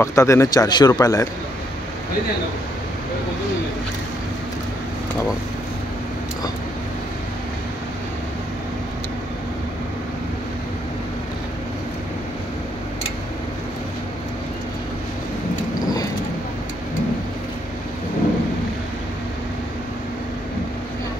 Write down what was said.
बघता त्याने 400 रुपयाला आहेत. हा बघ.